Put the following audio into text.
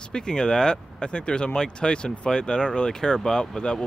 Speaking of that, I think there's a Mike Tyson fight that I don't really care about, but that will